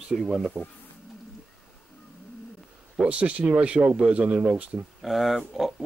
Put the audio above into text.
Absolutely wonderful. What system you race your old birds on in Rolleston?